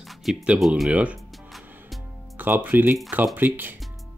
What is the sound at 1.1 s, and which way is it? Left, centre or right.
Music, centre.